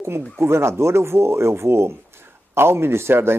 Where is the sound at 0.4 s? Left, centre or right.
Right.